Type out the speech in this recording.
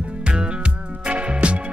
(no speech)